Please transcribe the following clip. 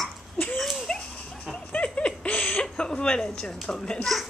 What a gentleman.